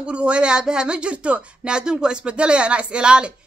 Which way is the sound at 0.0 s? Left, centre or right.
Right.